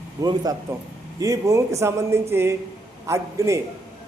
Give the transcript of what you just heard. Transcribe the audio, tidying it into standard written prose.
భూమి తత్వం. ఈ భూమికి సంబంధించి అగ్ని.